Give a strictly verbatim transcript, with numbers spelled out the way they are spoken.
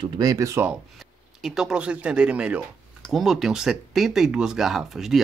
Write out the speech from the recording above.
Tudo bem, pessoal? Então, para vocês entenderem melhor, como eu tenho setenta e duas garrafas de